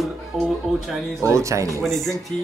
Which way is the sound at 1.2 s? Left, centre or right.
Right.